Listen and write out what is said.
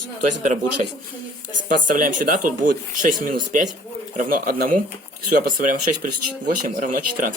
То есть, например, будет 6. Подставляем сюда, тут будет 6 минус 5 равно 1. Сюда подставляем 6 плюс 8 равно 14.